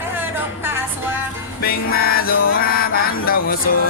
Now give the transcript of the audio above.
Binh ma du ha ban đồng su.